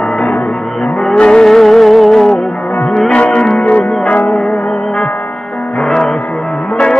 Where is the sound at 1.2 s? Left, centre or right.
Left.